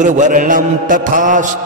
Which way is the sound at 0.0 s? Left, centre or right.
Right.